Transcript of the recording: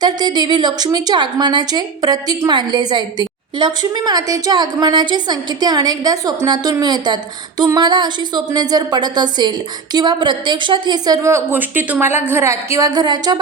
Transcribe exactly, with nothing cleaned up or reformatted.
तर ते देवी लक्ष्मीच्या आगमनाचे प्रतीक मानले जाते. लक्ष्मी मातेच्या आगमनाचे संकेत अनेकदा स्वप्नातून मिळतात. तुम्हाला अशी स्वप्ने जर पडत असेल किंवा प्रत्यक्षात हे सर्व गोष्टी तुम्हाला घरात किंवा घराच्या.